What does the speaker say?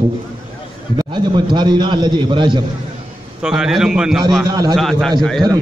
Alhaji Muntari na Alhaji Ibrahim. To ga dai lamban nan fa za a taka.